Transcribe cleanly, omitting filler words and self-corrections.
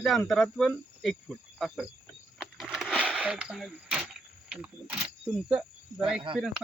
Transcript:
अंतरात पण 1 फूट असं. काय सांगा की? तुमचं जरा एक्सपिरियन्स.